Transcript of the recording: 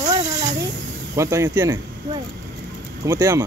¿Cuántos años tienes? 9. ¿Cómo te llamas?